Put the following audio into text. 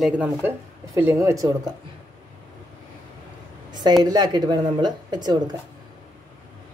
നമുക്ക് ഫില്ലിങ് വെച്ച് കൊടുക്കാം. സൈഡിലാക്കിയിട്ട് വേണം നമ്മൾ വെച്ച് കൊടുക്കാൻ.